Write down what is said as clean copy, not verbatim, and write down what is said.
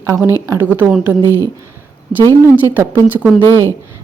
అవని అడుగుతూ ఉంటుంది. జైలు నుంచి తప్పించుకుందే.